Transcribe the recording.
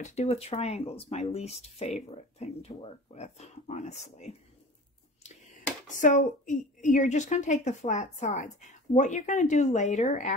To do with triangles, my least favorite thing to work with, honestly. So you're just going to take the flat sides. What you're going to do later,